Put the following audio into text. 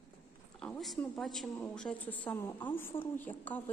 А ось ми бачимо вже цю саму амфору, яка